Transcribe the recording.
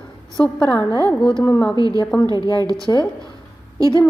சூப்பரான கோதுமை மாவு இடியாப்பம் ரெடி ஆயிடுச்சு. இது.